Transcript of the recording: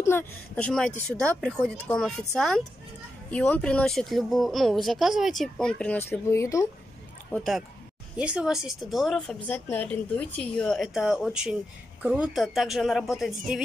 Нажимаете сюда, приходит к вам официант, и он приносит любую, ну, вы заказываете, он приносит любую еду. Вот так. Если у вас есть 100 долларов, обязательно арендуйте ее, это очень круто. Также она работает с 9.